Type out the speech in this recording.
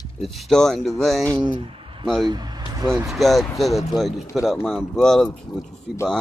It's starting to rain. My friend Scott said that's why I just put out my umbrella, which is what you see behind.